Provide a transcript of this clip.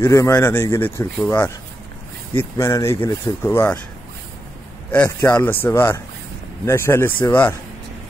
Yürümeyle ilgili türkü var. Gitmeyle ilgili türkü var. Efkarlısı var. Neşelisi var.